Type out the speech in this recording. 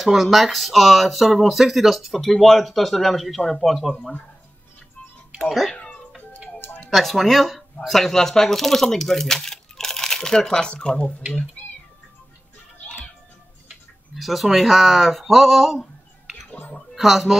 One max, Server 160 does for 3 water, 2 the damage each one of your opponent's Pokemon. Okay. Next one here. Second to last pack. Let's hope for something good here. Let's get a classic card, hopefully. So this one we have Ho-Oh, Cosmo.